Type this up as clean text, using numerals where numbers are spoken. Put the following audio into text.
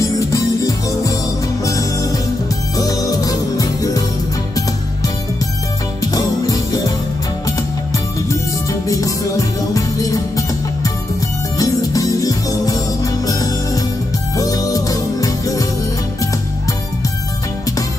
You're a beautiful woman, oh, holy girl, holy girl. You used to be so lonely. You're a beautiful woman, oh, holy girl.